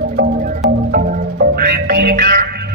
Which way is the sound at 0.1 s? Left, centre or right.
Right.